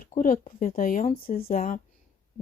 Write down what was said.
Merkury odpowiadający za